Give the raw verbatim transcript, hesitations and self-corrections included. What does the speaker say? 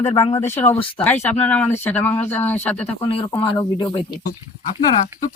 আমাদের বাংলাদেশের অবস্থা। গাইস, আপনারা আমাদের সেটা বাংলা চ্যানেলের সাথে থাকুন এরকম আরো ভিডিও পেতে। আপনারা তো।